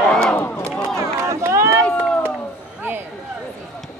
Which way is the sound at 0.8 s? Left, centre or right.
Right.